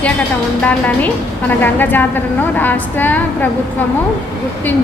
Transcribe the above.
ప్రత్యేకత ఉండాలని మన గంగ జాతరను రాష్ట్ర ప్రభుత్వము.